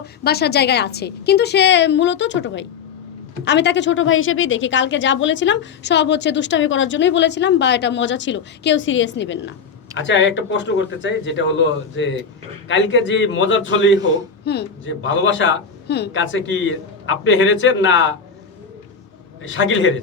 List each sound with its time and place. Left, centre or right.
0.0 s a woman's voice: left
19.4 s a woman's voice: left